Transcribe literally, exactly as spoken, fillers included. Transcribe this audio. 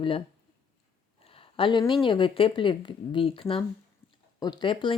Алюмінієві теплі вікна, утеплені.